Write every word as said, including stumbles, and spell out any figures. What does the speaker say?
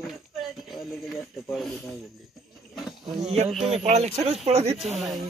पळाले का जास्त पळाले नाही. एक तुम्ही पळाले, सगळंच पळत येत.